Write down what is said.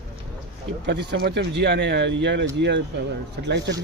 ప్రతి సంవత్సరం జియా అనే జియా లైఫ్.